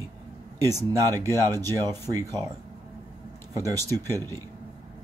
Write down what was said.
is not a get out of jail free card for their stupidity.